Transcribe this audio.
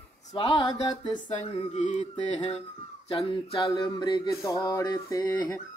स्वागत संगीत है। चंचल मृग दौड़ते हैं।